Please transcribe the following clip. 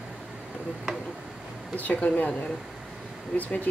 तो देखिए इस शक्ल में आ जाएगा। अब इसमें।